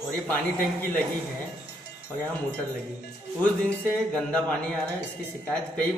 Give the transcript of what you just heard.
और ये पानी टंकी लगी है और यहाँ मोटर लगी, उस दिन से गंदा पानी आ रहा है। इसकी शिकायत कई।